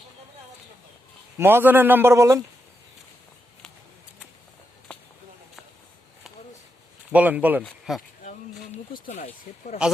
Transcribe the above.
মহাজনের নাম্বার বলেন, বলেন বলেন। হ্যাঁ। মুখস্থ নাই, সেভ করা।